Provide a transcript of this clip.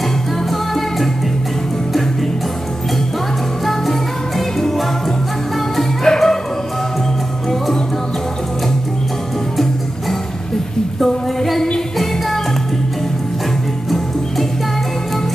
Mis amores, cántame a mí, cántame a mí, con amor. Pepito, eres mi vida, mi cariño.